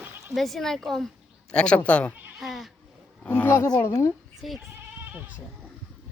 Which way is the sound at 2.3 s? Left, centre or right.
Centre.